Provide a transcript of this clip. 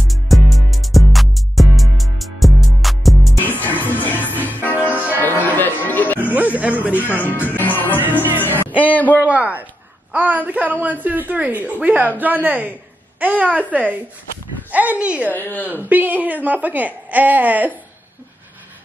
Where's everybody from? And we're live. On the count of 1, 2, 3, we have Johnay, Beyonce, and Nia beating his motherfucking ass.